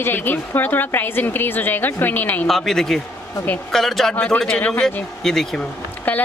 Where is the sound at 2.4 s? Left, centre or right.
Centre.